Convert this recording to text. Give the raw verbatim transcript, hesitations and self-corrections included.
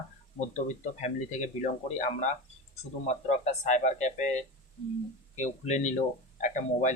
মধ্যবিত্ত ফ্যামিলি থেকে বিলং করি। আমরা শুধুমাত্র একটা সাইবার ক্যাফে কেউ খুলে নিল একটা মোবাইল।